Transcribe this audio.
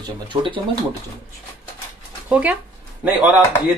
चम्मच, छोटे चम्मच, मोटे चम्मच। हो गया? नहीं, और आप ये।